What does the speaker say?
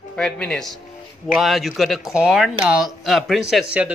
Wait a minute. Wow, you got the corn. Princess said.